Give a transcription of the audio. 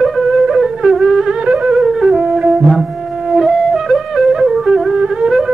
Naam.